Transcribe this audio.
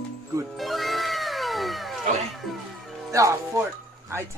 Good. Okay. The fourth item.